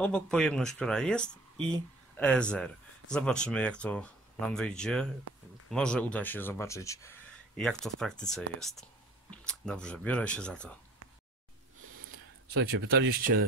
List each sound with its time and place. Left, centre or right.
0.0 s speech: centre
12.5 s speech: right